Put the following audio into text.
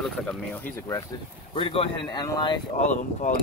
Looks like a male. He's aggressive. We're gonna go ahead and analyze all of them fall.